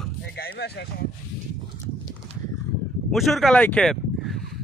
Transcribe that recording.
মুসুর কালাই ক্ষেত।